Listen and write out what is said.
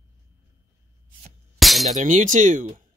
Another Mewtwo.